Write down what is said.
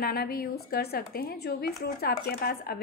बनाना भी यूज़ कर सकते हैं, जो भी फ्रूट्स आपके पास।